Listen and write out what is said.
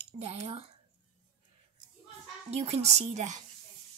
There. You can see that.